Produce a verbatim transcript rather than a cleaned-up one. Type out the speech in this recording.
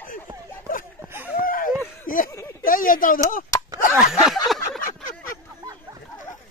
Ye, ye, tau tho.